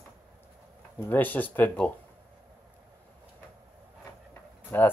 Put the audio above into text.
Vicious pit bull. That's